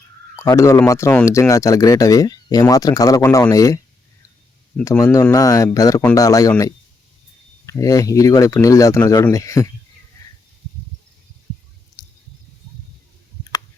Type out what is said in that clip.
కాటుదూడలు మాత్రం నిజంగా చాలా గ్రేట్. అవి ఏమాత్రం కదలకుండా ఉన్నాయి. ఇంతమంది ఉన్నా బెదరకుండా అలాగే ఉన్నాయి. ఇది కూడా ఇప్పుడు నీళ్ళు చల్లుతున్నారు చూడండి.